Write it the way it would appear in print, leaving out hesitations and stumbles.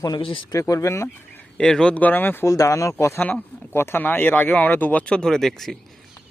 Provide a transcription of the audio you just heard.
কোনো কিছু স্প্রে করবেন না। এর রোদ গরমে ফুল দাঁড়ানোর কথা না। এর আগেও আমরা 2 বছর ধরে দেখছি।